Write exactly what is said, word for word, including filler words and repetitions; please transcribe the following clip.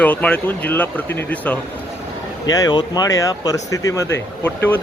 यवतमाळ येथून जिल्हा प्रतिनिधीसह. या यवतमाळ या परिस्थितीमध्ये कोट्यवधी.